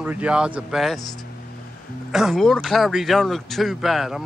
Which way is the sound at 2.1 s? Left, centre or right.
Centre.